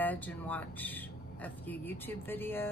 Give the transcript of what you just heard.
And watch a few YouTube videos.